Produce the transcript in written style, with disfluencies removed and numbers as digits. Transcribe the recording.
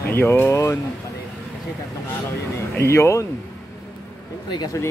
Ayun. Kasi 3 araw yun eh. Ayun. Siyempre, gasolina.